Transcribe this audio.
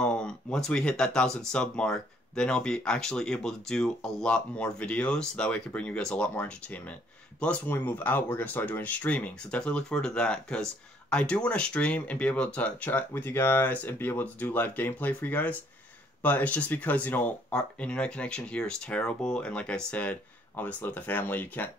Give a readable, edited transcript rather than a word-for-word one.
Once we hit that 1,000 sub mark, then I'll be actually able to do a lot more videos, so that way I can bring you guys a lot more entertainment. Plus, when we move out, we're going to start doing streaming, so definitely look forward to that, because I do want to stream and be able to chat with you guys and be able to do live gameplay for you guys. But it's just because, you know, our internet connection here is terrible, and like I said, obviously with the family, you can't